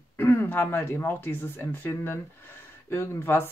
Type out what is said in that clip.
Haben halt eben auch dieses Empfinden, irgendwas.